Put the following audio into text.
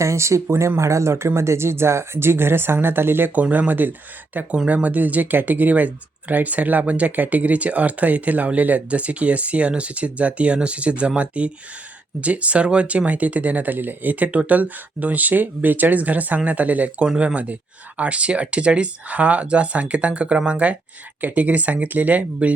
80 पुणे म्हाडा लॉटरीमध्ये जी घरं सांगण्यात आलेली आहे कोंढव्यामधील, त्या कोंढव्यामधील जे category wise right साईडला आपण ज्या कॅटेगरीचे अर्थ येथे लावलेले आहेत, जसे की SC, अनुसूचित जाती, अनुसूचित जमाती, जे सर्वची माहिती इथे देण्यात आलेली आहे. येथे टोटल 242 घरं सांगण्यात आलेले आहेत कोंढव्यामध्ये. 848 हा जो सांकेतांक क्रमांक आहे, कॅटेगरी सांगितलेली आहे.